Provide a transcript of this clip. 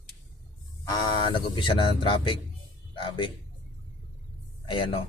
Nag-umpisa na ng traffic. Grabe. Ayan o.